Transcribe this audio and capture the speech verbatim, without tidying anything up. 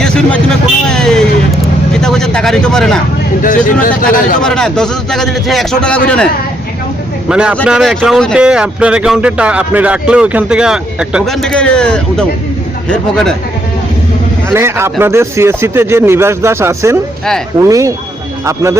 সিএসসির মাধ্যমে কোনো কিতা কইছে টাকা নিতে পারে না, সিএসসির মাধ্যমে টাকা নিতে পারে না। দশ হাজার টাকা দিলে সে একশো টাকা করে নেয়। মানে আপনার অ্যাকাউন্টে আপনার অ্যাকাউন্টে আপনি রাখলে ওইখান থেকে একটা ওখান থেকে উঠাও এর পকেটে। মানে আপনাদের সিএসসি তে যে নিবাস দাস আছেন, হ্যাঁ। উনি আপনাদের।